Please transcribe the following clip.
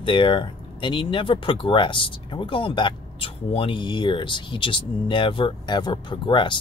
There, and he never progressed. And we're going back 20 years. He just never, ever progressed.